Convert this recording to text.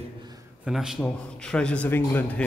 The National Treasures of England here.